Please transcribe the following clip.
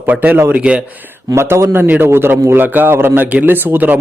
ಪಟೇಲ್ ಅವರಿಗೆ ಮತವನ್ನು ನೀಡುವುದರ ಮೂಲಕ ಅವರನ್ನು ಗೆಲ್ಲಿಸುವುದರ.